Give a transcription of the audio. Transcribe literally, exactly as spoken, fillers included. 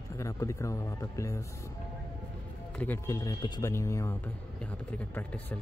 अगर आपको दिख रहा होगा वहाँ पे प्लेयर्स क्रिकेट खेल रहे हैं, पिच बनी हुई है वहाँ पे, यहाँ पे क्रिकेट प्रैक्टिस चल।